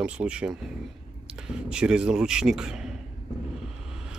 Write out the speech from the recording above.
Случае через ручник.